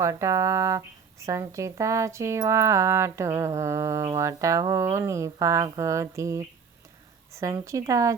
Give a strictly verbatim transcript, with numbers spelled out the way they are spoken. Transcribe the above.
वाटा संचिताची वाट वाटा होनी फाकती. संचिता.